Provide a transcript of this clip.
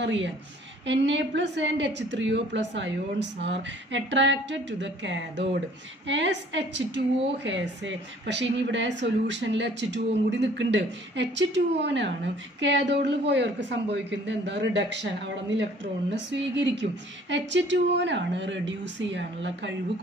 അറിയാൻ. Na plus and H3O plus ions are attracted to the cathode as H2O has a. പക്ഷേ ഇനി ഇവിടെ സൊല്യൂഷനിൽ H2O കൂടി നിൽക്കുന്നുണ്ട്. H2Oനാണ് കാഥോഡിൽ പോയവർക്ക് സംഭവിക്കുന്നത് എന്താ? റിഡക്ഷൻ. അവിടെ നിന്ന് ഇലക്ട്രോണിനെ സ്വീകരിക്കും. H2Oനാണ് റെഡ്യൂസ് ചെയ്യാനുള്ള കഴിവ്.